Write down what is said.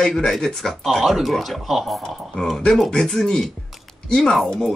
ぐらいで使ったあ、あるんだ、じゃあ。はあはあはあ。うん。でも別に、今思う。